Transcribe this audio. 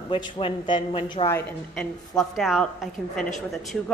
Which when dried and fluffed out, I can finish with a 2